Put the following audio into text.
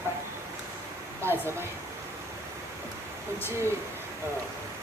बाळजाबाई म्हणजे.